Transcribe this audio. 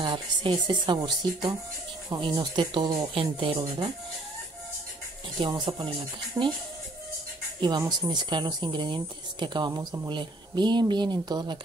Agarre ese saborcito y no esté todo entero, ¿verdad? Aquí vamos a poner la carne y vamos a mezclar los ingredientes que acabamos de moler bien, bien en toda la carne.